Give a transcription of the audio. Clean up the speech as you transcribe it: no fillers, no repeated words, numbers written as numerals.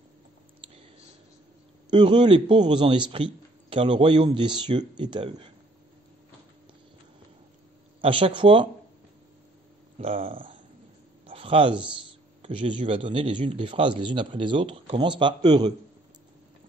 Heureux les pauvres en esprit, car le royaume des cieux est à eux. À chaque fois, la phrase que Jésus va donner, les phrases les unes après les autres, commencent par heureux.